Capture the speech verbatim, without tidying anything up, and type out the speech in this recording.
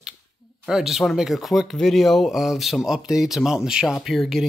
All right, just want to make a quick video of some updates. I'm out in the shop here getting